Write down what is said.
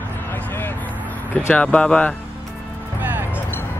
Good job, Bubba.